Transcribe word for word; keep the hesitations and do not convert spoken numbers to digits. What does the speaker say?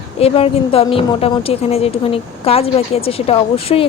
এবার কিন্তু আমি মোটামুটি এখানে যেটুখানি কাজ বাকি আছে সেটা অবশ্যই।